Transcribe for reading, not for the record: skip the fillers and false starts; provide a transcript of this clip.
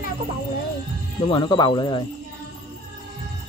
Có bầu rồi. Đúng rồi, nó có bầu lại rồi.